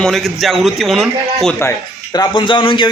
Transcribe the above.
म्हणून एक जागृती म्हणून होत आहे. तर आपण जाणून घेऊ.